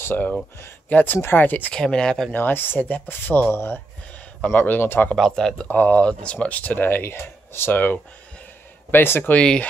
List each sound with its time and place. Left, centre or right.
0.0 s speech: left
1.7 s speech: centre
2.3 s speech: left
5.1 s speech: centre
5.7 s speech: left